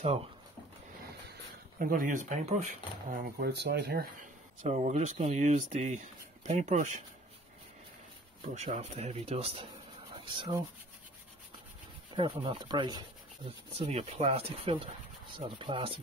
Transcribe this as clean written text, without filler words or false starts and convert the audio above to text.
So I'm going to use a paintbrush. I'm going to go outside here. So we're just going to use the paintbrush, brush off the heavy dust like so. Careful not to break. It's only a plastic filter, so the plastic